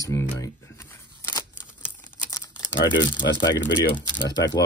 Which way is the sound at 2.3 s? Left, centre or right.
Centre.